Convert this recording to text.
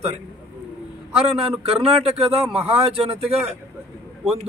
ಆದರೆ ನಾನು ಕರ್ನಾಟಕದ ಮಹಾಜನತೆಗೆ ಒಂದು.